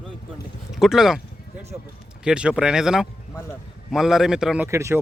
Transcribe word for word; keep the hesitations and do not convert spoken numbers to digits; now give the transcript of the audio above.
कुठलं गाव? खेड शोपर. आणि ह्याचं नाव? मल्हार. मल्हार आहे मित्रांनो, खेडशोप.